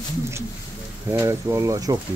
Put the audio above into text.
Evet vallahi çok.